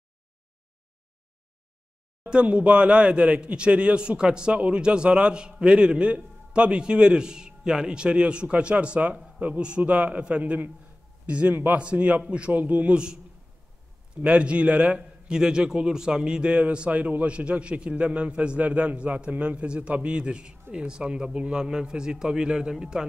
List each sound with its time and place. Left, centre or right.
2.2 s a man's voice: right